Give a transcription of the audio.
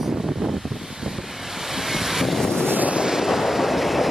(no speech)